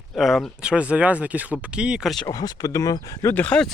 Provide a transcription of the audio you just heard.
Щось зав'язане, якісь хлопки. Коротше, о, господи, думаю, люди хай.